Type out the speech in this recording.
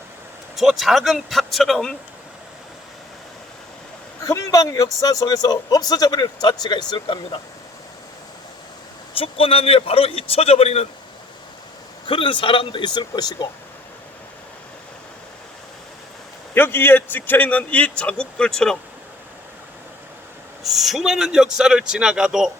저 작은 탑처럼 금방 역사 속에서 없어져 버릴 자취가 있을 겁니다. 죽고 난 후에 바로 잊혀져 버리는 그런 사람도 있을 것이고, 여기에 찍혀있는 이 자국들처럼 수많은 역사를 지나가도